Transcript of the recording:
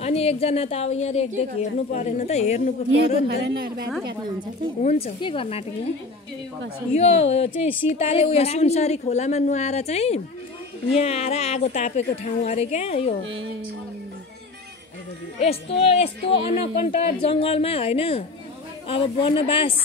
अनि एकजना त अब यहाँ रेखदेख हेर्नु परेन त, हेर्नु पर्यो नि त। हुन्छ। के गर्न आँटेको? यो चाहिँ सीताले उयो सुनसरी खोलामा नुहाएर चाहिँ यहाँ आएर आगो तापेको ठाउँ अरे क्या यो। यस्तो यस्तो अनकन्ट जङ्गलमा होइन, अब वनवास।